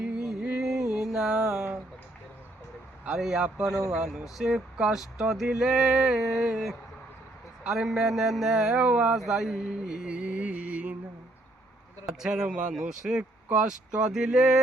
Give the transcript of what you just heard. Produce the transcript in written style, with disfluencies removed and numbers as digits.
না। আরে আপন মানুষ কষ্ট দিলে আরে মেনে নেওয়া যায় না, কাছের মানুষ কষ্ট দিলে।